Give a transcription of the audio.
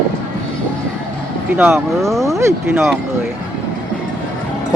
พี่น้องเอ้ย พี่น้องเอ้ย